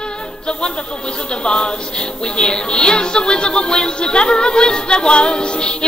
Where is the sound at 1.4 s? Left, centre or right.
Left.